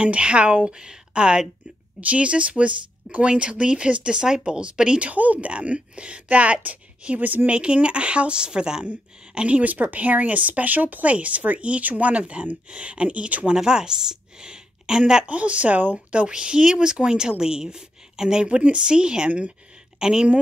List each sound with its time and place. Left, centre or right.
0.0 s speech: right
5.1 s speech: right
5.5 s speech: right
7.2 s speech: right
7.4 s speech: right
8.8 s speech: right
9.6 s speech: right
13.6 s speech: centre
15.2 s speech: right
16.3 s a woman's voice: right
18.4 s speech: right